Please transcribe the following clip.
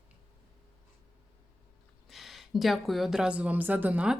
Дякую одразу вам за донат.